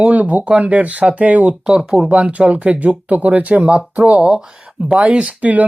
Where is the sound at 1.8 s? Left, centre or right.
Centre.